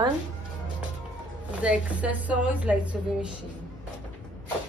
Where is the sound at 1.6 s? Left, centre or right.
Centre.